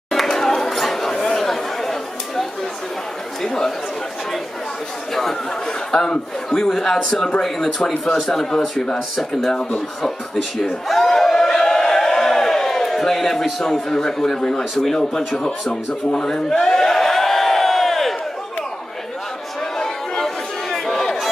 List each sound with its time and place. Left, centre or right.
0.1 s chatter: centre
3.4 s speech: centre
5.9 s speech: centre
10.6 s a sound: centre
14.8 s speech: centre
16.6 s crowd: centre
20.7 s a sound: centre